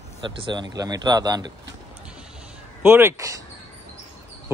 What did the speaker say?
37 kilometre ಅದಾಂಡ್. Poorvik.